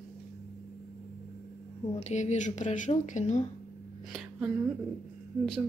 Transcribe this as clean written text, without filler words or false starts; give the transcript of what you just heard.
Вот, я вижу прожилки, но... А ну,